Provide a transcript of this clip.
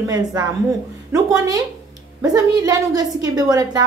Mes amours. Nou konnen, mezanmi, lè nou resi kenbe bòlèt la.